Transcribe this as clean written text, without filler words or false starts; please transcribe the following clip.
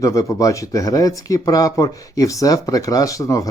Ви побачите грецький прапор і все прикрашено в